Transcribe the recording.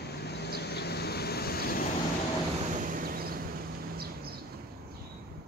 (no speech)